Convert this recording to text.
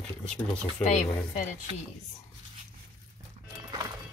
Let's sprinkle some feta on it. Favorite feta cheese.